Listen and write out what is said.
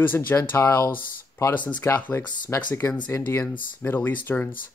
and Gentiles, Protestants, Catholics, Mexicans, Indians, Middle Easterns.